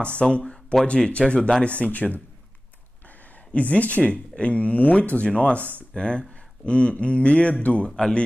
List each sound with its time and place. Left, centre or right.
0.2 s speech: left
3.5 s speech: left